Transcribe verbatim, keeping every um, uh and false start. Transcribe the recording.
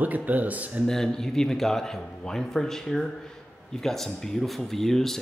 Look at this. And then you've even got a wine fridge here. You've got some beautiful views.